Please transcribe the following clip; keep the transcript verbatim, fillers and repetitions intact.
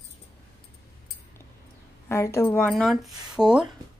அடுத்து one not four.